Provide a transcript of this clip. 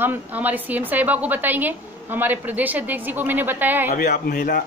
हम हमारे सीएम साहिबा को बताएंगे, हमारे प्रदेश अध्यक्ष जी को मैंने बताया है। अभी आप महिला।